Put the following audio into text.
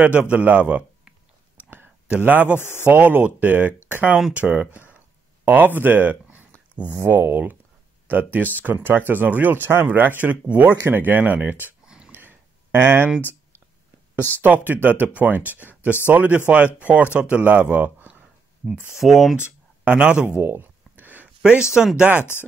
Of the lava. The lava followed the counter of the wall that these contractors in real time were actually working again on it and stopped it at the point. The solidified part of the lava formed another wall. Based on that